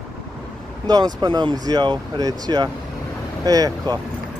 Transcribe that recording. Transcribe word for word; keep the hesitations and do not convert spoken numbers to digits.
Danes pa nam vzel reči, ja, eko.